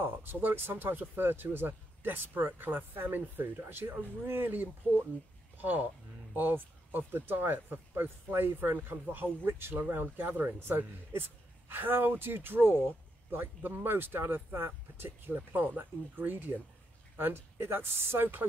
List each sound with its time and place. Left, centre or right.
0.0 s speech: right
17.2 s speech: right